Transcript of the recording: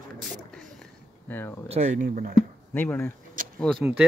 ایہہ ہو گیا۔ صحیح نہیں بنایا۔ نہیں بنیا۔ اس۔